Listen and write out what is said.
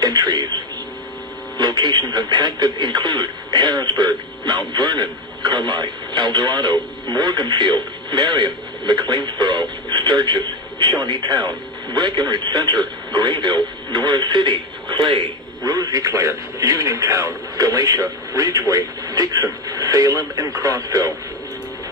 And trees. Locations impacted include Harrisburg, Mount Vernon, Carlisle, Eldorado, Morganfield, Marion, McLeansboro, Sturgis, Shawneetown, Breckenridge Center, Grayville, Nora City, Clay, Rosie Claire, Uniontown, Galatia, Ridgeway, Dixon, Salem, and Crossville.